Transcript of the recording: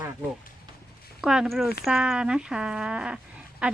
ากลูก กวางรูซ่านะคะ